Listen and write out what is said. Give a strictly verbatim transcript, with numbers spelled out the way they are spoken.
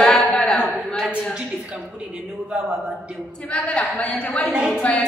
Tebaagala kumanya. Kati Judith, kankubulire, ne bwe baba babaddewo. Tebaagala kumanya, tewali muntu.